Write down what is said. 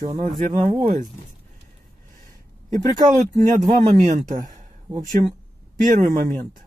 Оно зерновое здесь. И прикалывают меня два момента. В общем, первый момент.